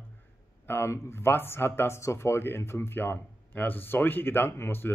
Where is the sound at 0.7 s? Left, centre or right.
Left.